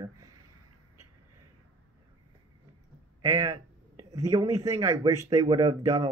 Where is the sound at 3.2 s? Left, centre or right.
Centre.